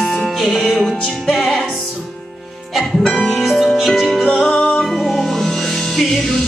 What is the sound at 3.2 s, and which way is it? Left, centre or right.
Music, centre.